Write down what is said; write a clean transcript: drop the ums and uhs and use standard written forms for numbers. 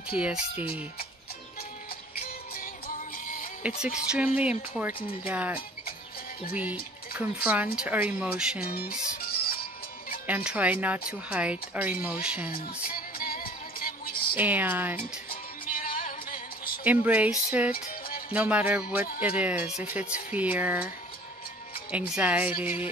PTSD. It's extremely important that we confront our emotions and try not to hide our emotions and embrace it no matter what it is, if it's fear, anxiety.